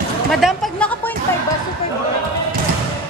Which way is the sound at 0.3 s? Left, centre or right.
Centre.